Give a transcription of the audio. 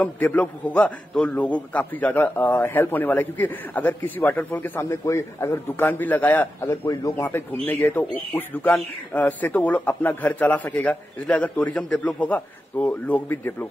Develop होगा तो लोगों को काफी ज्यादा हेल्प होने वाला है, क्योंकि अगर किसी वाटरफॉल के सामने कोई अगर दुकान भी लगाया, अगर कोई लोग वहां पे घूमने गए तो उस दुकान से तो वो लोग अपना घर चला सकेगा। इसलिए अगर टूरिज्म डेवलप होगा तो लोग भी डेवलप।